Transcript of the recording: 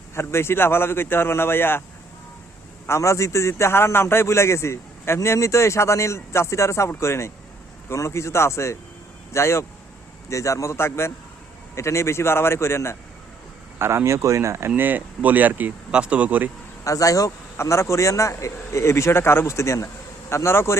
আর বেশি লাফালাফি করতে পারবো না ভাইয়া, আমরা জিততে জিততে হারার নামটাই ভুলে গেছি। এমনি এমনি তো এই সাদা নীল জার্সিটারে সাপোর্ট করে নাই, কোনো কিছু তো আছে। যাই হোক, যে যার মতো থাকবেন, এটা নিয়ে বেশি বাড়াবাড়ি করেন না। আর আমিও করি না, এমনি বলি আর কি, বাস্তবে করি। আর যাই হোক, আপনারা করিয়েন না, এই বিষয়টা কারো বুঝতে দিয়েন না, আপনারাও করি।